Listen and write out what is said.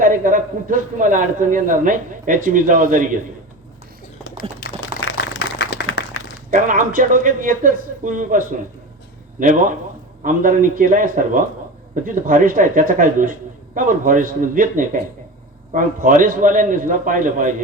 कार्य करा, कुठंच तुम्हाला अडचण येणार नाही याची मी जबाबदारी घेतो. कारण आमच्या डोक्यात एकच पूर्वीपासून, नाही बा आमदारांनी केलाय सर बा, पण तिथं फॉरेस्ट आहे, त्याचा काय दोष? का बरं फॉरेस्ट देत नाही काय? कारण फॉरेस्टवाल्यांनी सुद्धा पाहिलं पाहिजे.